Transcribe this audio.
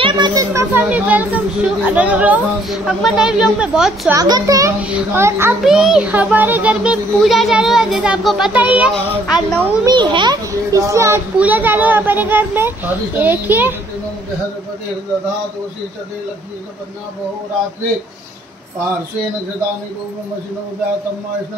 Family, welcome to another vlog. हमारे नए vlog में बहुत स्वागत है। और अभी हमारे घर में पूजा चालू है, जैसा आपको पता ही है आज नवमी है, इसलिए आज पूजा चालू है हमारे घर में। देखिए। पार्श्वेन घृतानि।